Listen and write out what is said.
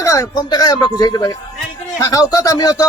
কম টাকায় আমরা খুঁজাই ভাই। থাকা আমি অত।